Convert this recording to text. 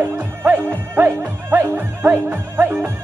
เฮ้ยเฮ้ยเฮ้ยเฮ้ยเฮ้ย